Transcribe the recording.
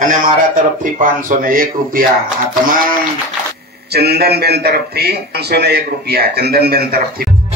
અને મારા તરફથી 501 રૂપિયા. આ તમામ ચંદનબેન તરફથી 501 રૂપિયા, ચંદનબેન તરફથી.